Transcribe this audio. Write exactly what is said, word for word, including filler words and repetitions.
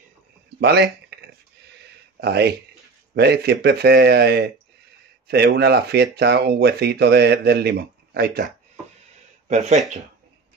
¿Vale? Ahí. ¿Veis? Siempre se, se une a la fiesta un huesito de, del limón. Ahí está. Perfecto.